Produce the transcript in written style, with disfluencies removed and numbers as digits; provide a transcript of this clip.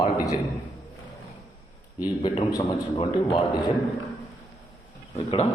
Wall design, ఈ bedroom సంబంధించినటువంటి wall design. ఇక్కడ.